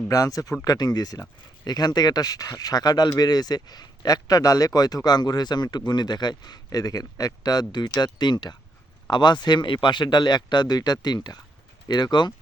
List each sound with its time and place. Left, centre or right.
0.1 s speech: left